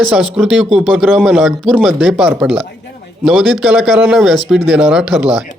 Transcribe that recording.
सांस्कृतिक उपक्रम नागपूरमध्ये पार पडला. नवोदित कलाकारांना व्यासपीठ देणारा ठरला आहे.